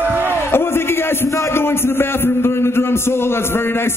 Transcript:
I want to thank you guys for not going to the bathroom during the drum solo. That's very nice.